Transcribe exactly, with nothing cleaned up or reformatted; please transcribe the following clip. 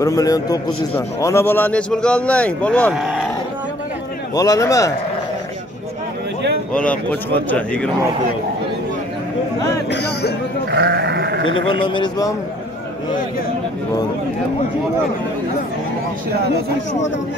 Bir million to'qqiz yuzdan. Ona bolani necha pulga olding, polvon? Bola nima? Bola qo'chqorcha yigirma olti. Telefon nomeringiz bormi? Bor.